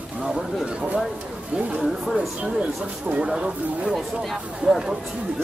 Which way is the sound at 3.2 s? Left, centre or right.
Centre.